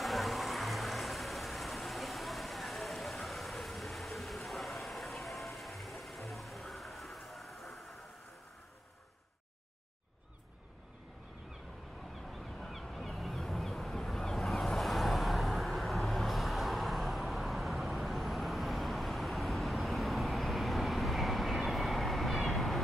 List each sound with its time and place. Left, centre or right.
0.0 s vehicle: centre
6.7 s music: centre
12.2 s a sound: centre